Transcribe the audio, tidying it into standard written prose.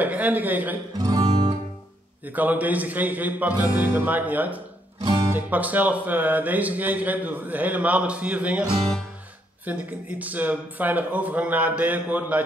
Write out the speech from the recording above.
En de G-greep. Je kan ook deze G-greep pakken natuurlijk, dat maakt niet uit. Ik pak zelf deze G-greep, doe helemaal met vier vingers. Vind ik een iets fijner overgang naar het D-akkoord. Laat